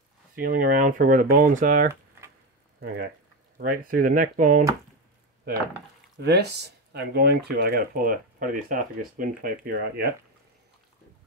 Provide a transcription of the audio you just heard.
Feeling around for where the bones are. Okay, right through the neck bone. There. This, I'm going to, I gotta pull a part of the esophagus windpipe here out yet.